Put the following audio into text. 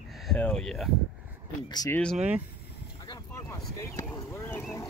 Hell yeah. Excuse me? I gotta park my skateboard. What did I think?